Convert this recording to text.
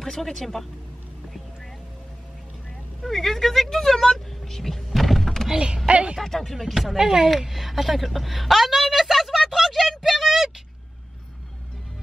L'impression qu'elle tient pas. Mais qu'est-ce que c'est que tout ce monde? J'y vais. Allez, allez. Attends que le mec il s'en aille. Allez, allez. Attends que... Oh non, mais ça se voit trop que j'ai une perruque.